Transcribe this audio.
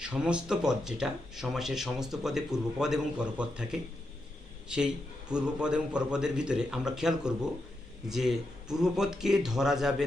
সমস্ত পদ যেটা, সমাসের সমস্ত পদে পূর্বপদ এবং পরপদ থাকে, সেই পূর্বপদ এবং পরপদের ভিতরে আমরা খেয়াল করব যে পূর্বপদকে ধরা যাবে।